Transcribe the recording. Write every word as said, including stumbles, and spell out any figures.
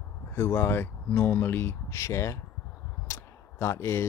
who I normally share. That is.